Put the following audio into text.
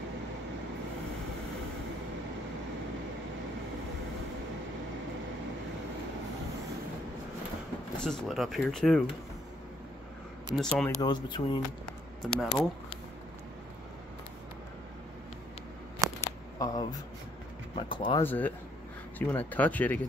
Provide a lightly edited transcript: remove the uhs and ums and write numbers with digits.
This is lit up here too. And this only goes between the metal of my closet. See, when I touch it, it gets